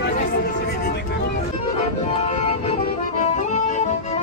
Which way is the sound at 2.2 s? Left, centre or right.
Left.